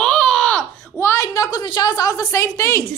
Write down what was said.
Why Knuckles and Shadow sounds the same thing?